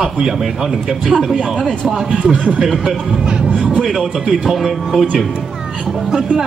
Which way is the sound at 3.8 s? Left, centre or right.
Centre.